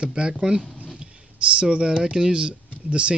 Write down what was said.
The back one, so that I can use the same.